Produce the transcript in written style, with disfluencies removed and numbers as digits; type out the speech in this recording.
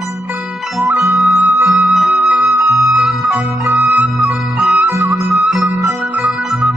(no speech)